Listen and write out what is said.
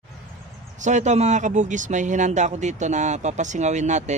So ito mga kabugis, may hinanda ako dito na papasingawin natin.